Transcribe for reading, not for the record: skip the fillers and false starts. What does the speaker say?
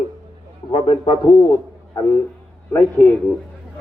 ว่าเป็นปลาทูอันในเข่ง